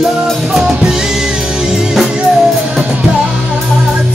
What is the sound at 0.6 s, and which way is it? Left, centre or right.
Drum kit, centre.